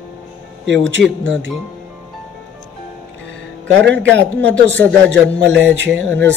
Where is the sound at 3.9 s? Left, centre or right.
Right.